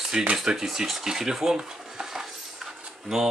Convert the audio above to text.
Среднестатистический телефон. Но